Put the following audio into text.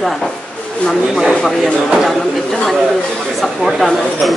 നന്ദി പറയുകയാണ്. കാരണം ഏറ്റവും നല്ലൊരു സപ്പോർട്ടാണ്.